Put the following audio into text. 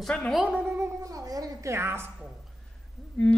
O sea, no, no, no, no, no, la verga, qué asco.